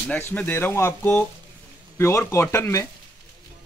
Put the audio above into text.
Next मैं दे रहा हूँ आपको प्योर कॉटन में।